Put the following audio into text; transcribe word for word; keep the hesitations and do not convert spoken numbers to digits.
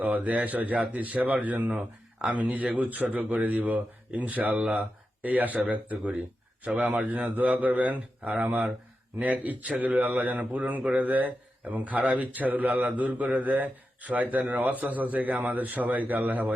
দেশ ও জাতির সেবার জন্য আমি নিজেকে উৎসর্গ করে দিব ইনশাআল্লাহ, এই আশা ব্যক্ত করি। সবাই আমার জন্য দোয়া করবেন, আর আমার নেক ইচ্ছাগুলো আল্লাহ যেন পূরণ করে দেয় এবং খারাপ ইচ্ছাগুলো আল্লাহ দূর করে দেয়। শয়তানের ওয়াসওয়াসা থেকে আমাদের সবাইকে আল্লাহ।